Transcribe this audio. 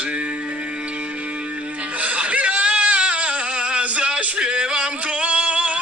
Ja zaśpiewam to.